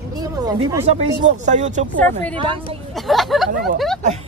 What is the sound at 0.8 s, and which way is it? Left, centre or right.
Speech, right.